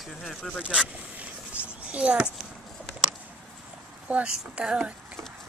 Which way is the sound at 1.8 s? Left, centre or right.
Centre.